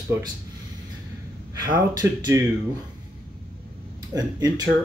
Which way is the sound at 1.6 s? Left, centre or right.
Centre.